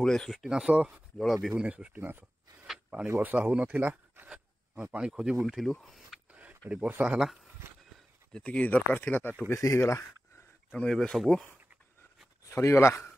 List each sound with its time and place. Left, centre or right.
0.0 s speech: centre
0.5 s speech: centre
1.2 s speech: centre
1.6 s speech: centre
5.7 s speech: centre
6.9 s speech: right
8.3 s speech: centre
9.5 s speech: left
10.7 s speech: centre
12.4 s speech: left